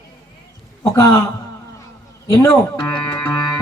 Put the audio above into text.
ఒక ఎన్నో.